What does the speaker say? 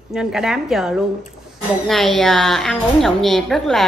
Nên cả đám chờ luôn. Một ngày ăn uống nhậu nhẹt rất là.